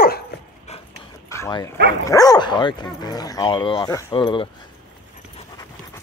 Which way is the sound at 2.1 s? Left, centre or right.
Centre.